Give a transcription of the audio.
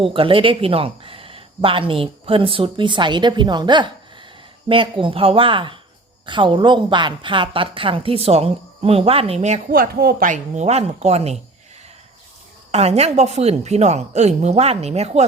กันเลยได้พี่น้อง บ้านนี้เพิ่นสุดวิสัยเด้อพี่น้องเด้อ แม่กุมภาวาเข้าโรงพยาบาลผ่าตัดครั้งที่สองมื้อวานนี่แม่ครัวโทรไปมื้อวานมื้อก่อนนี่ ยังบ่ฟื้นพี่น้องเอ้ยมื้อวานนี่แม่ครัว